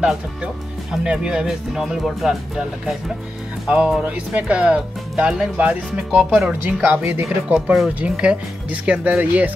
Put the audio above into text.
डाल सकते हो। हमने अभी अभी नॉर्मल वाटर डाल रखा है इसमें। और इसमें डालने के बाद इसमें कॉपर और जिंक, आप ये देख रहे हो कॉपर और जिंक है जिसके अंदर ये।